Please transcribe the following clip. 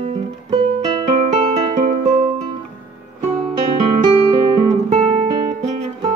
(no speech)